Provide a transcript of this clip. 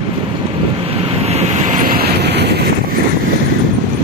(no speech)